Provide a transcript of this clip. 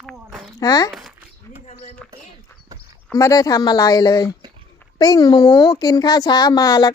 ฮะ ไม่ได้ทำอะไรเลย ปิ้งหมูกินข้าวเช้ามาแล้ว